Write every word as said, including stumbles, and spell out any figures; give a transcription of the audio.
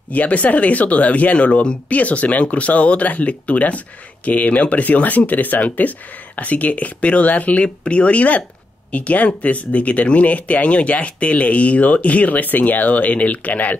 Y a pesar de eso todavía no lo empiezo, se me han cruzado otras lecturas que me han parecido más interesantes, así que espero darle prioridad y que antes de que termine este año ya esté leído y reseñado en el canal.